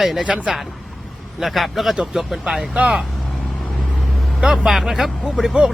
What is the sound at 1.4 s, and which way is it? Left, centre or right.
Speech, centre.